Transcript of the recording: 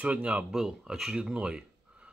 Сегодня был очередной